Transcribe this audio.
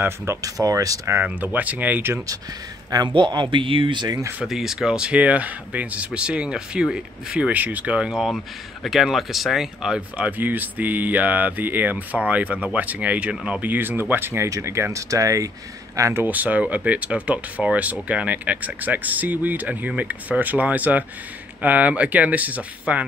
From Dr. Forest and the wetting agent. And what I'll be using for these girls here, being is we're seeing a few issues going on. Again, like I say, I've used the EM5 and the wetting agent, and I'll be using the wetting agent again today, and also a bit of Dr. Forest Organic XXX Seaweed and Humic Fertilizer. Again, this is a